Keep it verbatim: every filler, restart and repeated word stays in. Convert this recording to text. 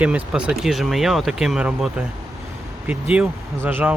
Якимись пасатіжами я отакими работаю. Піддів, зажав.